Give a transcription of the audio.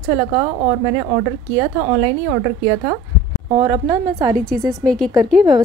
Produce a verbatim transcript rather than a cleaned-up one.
अच्छा लगा और मैंने ऑर्डर किया था, ऑनलाइन ही ऑर्डर किया था। और अब ना मैं सारी चीज़ें इसमें एक एक करके व्यवस्थित।